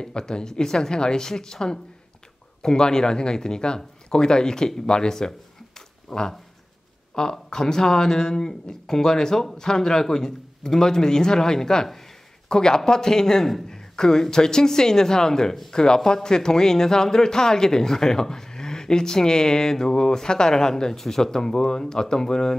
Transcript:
어떤 일상생활의 실천 공간이라는 생각이 드니까 거기다 이렇게 말을 했어요. 감사하는 공간에서 사람들하고 눈 마주치면서 인사를 하니까 거기 아파트에 있는 그 저희 층수에 있는 사람들, 그 아파트 동에 있는 사람들을 다 알게 되는 거예요. 1층에 누구 사과를 한 주셨던 분, 어떤 분은.